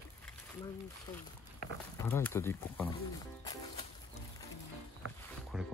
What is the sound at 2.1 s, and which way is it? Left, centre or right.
Speech, centre.